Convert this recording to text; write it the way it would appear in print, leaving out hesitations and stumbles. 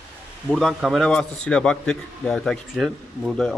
Buradan kamera vasıtasıyla baktık değerli takipçilerim. Burada.